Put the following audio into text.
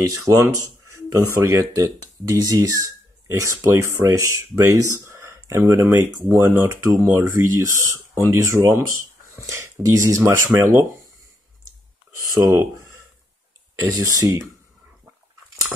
Clones. Don't forget that this is XPlay Fresh base. I'm gonna make one or two more videos on these ROMs. This is Marshmallow. So as you see,